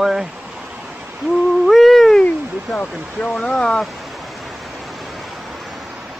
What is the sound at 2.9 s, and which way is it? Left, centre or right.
Speech, centre.